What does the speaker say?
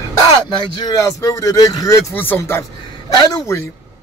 Ah, Nigerians, maybe they dey grateful sometimes. Anyway.